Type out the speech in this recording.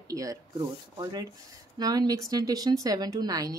year growth. All right. Now in mixed dentition, 7 to 9